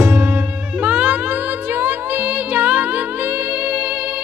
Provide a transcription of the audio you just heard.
मातु ज्योति जागती।